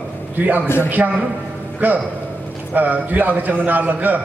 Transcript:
Tui akachang khayang, kha tui akachang nālaga,